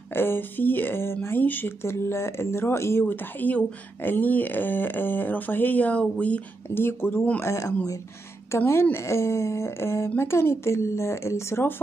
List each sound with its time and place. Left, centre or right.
0.1 s speech: left
6.7 s speech: left
7.4 s speech: left